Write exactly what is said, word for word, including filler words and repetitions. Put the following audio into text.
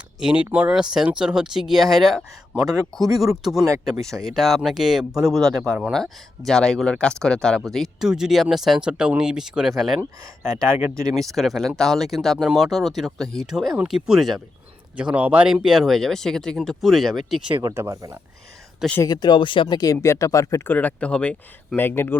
Unit মোটরের sensor হচ্ছে গিয়া হেরা মোটরের খুবই গুরুত্বপূর্ণ একটা বিষয়, এটা আপনাকে বলে বোঝাতে পারবো না, যারা এগুলোর কাজ করে তারা বোঝে। একটু যদি আপনার সেন্সরটা উনিশ বিশ করে ফেলেন, টার্গেট যদি মিস করে ফেলেন, তাহলে কিন্তু আপনার মোটর অতিরিক্ত হিট হবে, এমনকি পুড়ে যাবে। যখন ওভার এম্পিয়ার হয়ে যাবে সেক্ষেত্রে কিন্তু পুড়ে যাবে, টিকসই করতে পারবে না। তো সেক্ষেত্রে অবশ্যই আপনাকে এম্পিয়ারটা পারফেক্ট করে রাখতে হবে, ম্যাগনেটগুলো।